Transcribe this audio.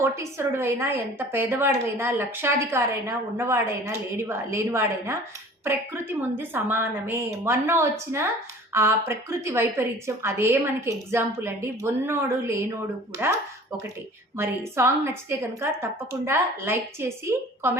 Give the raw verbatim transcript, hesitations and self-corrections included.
కోటీశ్వరుడు అయినా, ఎంత పేదవాడివైనా, లక్షాధికారైనా, ఉన్నవాడైనా, లేనివా లేనివాడైనా ప్రకృతి ముందు సమానమే. మొన్న వచ్చిన ఆ ప్రకృతి వైపరీత్యం అదే మనకి ఎగ్జాంపుల్ అండి. ఉన్నోడు లేనోడు కూడా ఒకటి. మరి సాంగ్ నచ్చితే కనుక తప్పకుండా లైక్ చేసి కామెంట్.